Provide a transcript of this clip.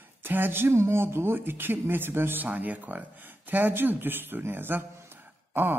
Təcil modulu 2 metr bölü saniyə kvadrat. Təcil düsturunu yazaq. A.